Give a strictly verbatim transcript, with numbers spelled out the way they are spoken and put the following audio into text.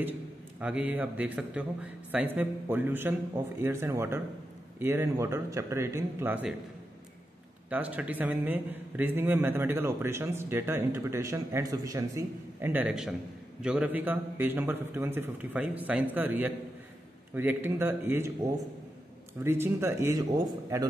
आगे ये आप देख सकते हो। साइंस में pollution of airs and water, air and water, chapter eighteen, class eight. Task thirty seven में रीजनिंग में mathematical operations, data interpretation and sufficiency and direction. Geography का page number fifty one से fifty five. Science का react reacting the age of reaching the age of.